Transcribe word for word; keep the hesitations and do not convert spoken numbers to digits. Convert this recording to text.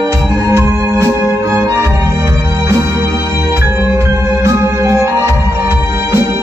(no speech)